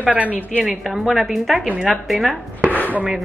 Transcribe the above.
Para mí tiene tan buena pinta que me da pena comer.